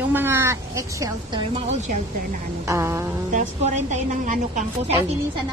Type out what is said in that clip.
Yung mga ex-shelter, yung mga old shelter na ano. Ah. Tapos 40 yun ng ano kangko. Si Ate Lisa.